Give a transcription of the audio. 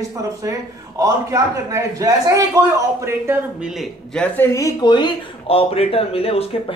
इस तरफ से। और क्या करना है, जैसे ही कोई ऑपरेटर मिले, जैसे ही कोई ऑपरेटर मिले उसके।